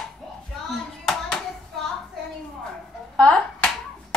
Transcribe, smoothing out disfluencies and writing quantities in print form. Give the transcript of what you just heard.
John, do you want this box anymore? Huh?